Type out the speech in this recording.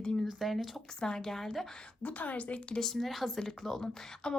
Dediğimin üzerine çok güzel geldi. Bu tarz etkileşimlere hazırlıklı olun. Ama